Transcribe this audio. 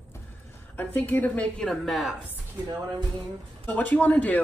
I'm thinking of making a mask, you know what I mean? So what you want to do